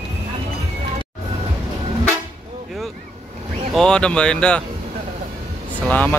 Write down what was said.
Yuk. Oh, ada Mbak Endah. Selamat.